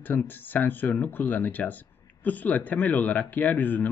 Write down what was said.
sensörünü kullanacağız. Pusula temel olarak yeryüzünün